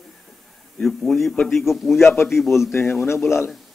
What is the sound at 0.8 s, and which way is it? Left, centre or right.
A man's voice, centre.